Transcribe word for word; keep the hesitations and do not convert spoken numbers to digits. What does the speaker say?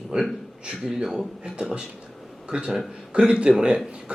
죽이려고 했던 것입니다. 그렇잖아요. 그렇기 때문에.